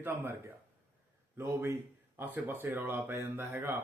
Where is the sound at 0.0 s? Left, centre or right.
Right.